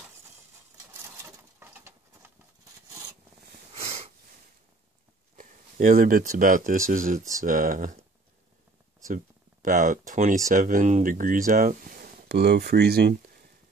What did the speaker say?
The other bits about this is it's about 27 degrees out below freezing.